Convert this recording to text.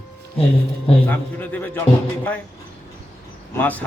রামকৃষ্ণদেবের জন্মতিথি হয় মা।